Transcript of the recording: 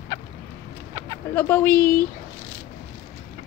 Hello, Bowie.